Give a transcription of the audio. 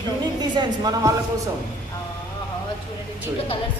Unique designs మన వాళ్ళ కోసం. ఆహా, చూడండి, దీంట్లో కలర్స్.